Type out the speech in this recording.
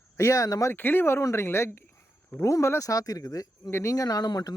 ஐயா, இந்த மாதிரி கிளி வரும்ன்றீங்களே, ரூமெல்லாம் சாத்தி இருக்குது, இங்கே நீங்கள் நானும் மட்டும்.